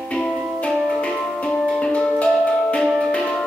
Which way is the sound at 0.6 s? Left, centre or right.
Centre.